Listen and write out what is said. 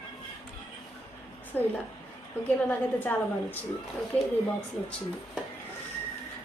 So ఇలా, ఓకేనా? నాకైతే చాలా బాగా నచ్చింది. ఓకే, ఇది బాక్స్లో వచ్చింది.